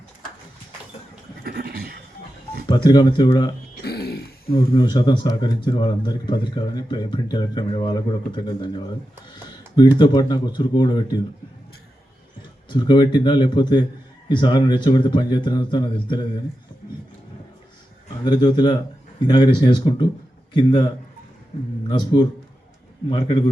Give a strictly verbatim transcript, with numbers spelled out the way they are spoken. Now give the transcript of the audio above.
పత్రికా మిత్రులు కూడా నూటికి నూరు శాతం సహకరించిన వాళ్ళందరికీ, పత్రికా కానీ print, electronic media వాళ్ళకు కూడా కృతజ్ఞత, ధన్యవాదాలు. వీటితో పాటు నాకు చురుకు కూడా పెట్టిండ్రు. చురుక పెట్టిందా లేకపోతే ఈ సార్ని రెచ్చగొడితే పనిచేస్తున్నా నాకు తెలుస్తలేదు. కానీ ఆంధ్రజ్యోతిలో ఇనాగరేషన్ చేసుకుంటూ కింద మ్, నస్పూర్ మార్కెట్.